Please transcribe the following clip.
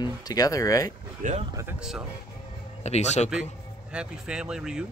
Together, right? Yeah, I think so. That'd be so cool. Big happy family reunion.